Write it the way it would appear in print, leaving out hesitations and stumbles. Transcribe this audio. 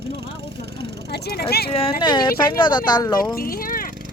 Nej phaib nkauj tas tas lov.